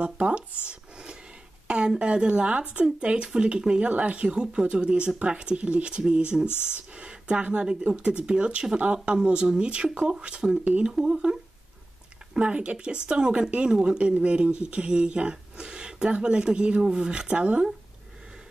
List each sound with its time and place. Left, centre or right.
0.0 s a sound: right
1.7 s speech: centre
10.9 s speech: centre
12.4 s speech: right